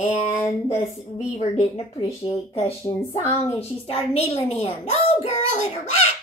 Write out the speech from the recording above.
And the beaver didn't appreciate Cushin's song, and she started needling him. No girl and a rat.